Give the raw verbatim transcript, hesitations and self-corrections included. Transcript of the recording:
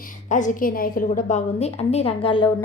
రాజకీయ నాయకులు కూడా బాగుంది. అన్ని రంగాల్లో ఉన్న.